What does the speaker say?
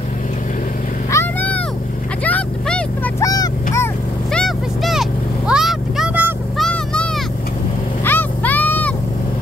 Oh no! I dropped a piece of my truck or selfie stick. We'll have to go back and find that. That's bad.